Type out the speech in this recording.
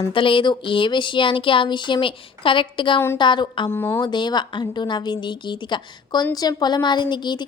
అంతలేదు, ఏ విషయానికి ఆ విషయమే కరెక్ట్గా ఉంటారు. అమ్మో దేవా అంటూ నవ్వింది గీతిక. కొంచెం పొలమారింది గీతిక.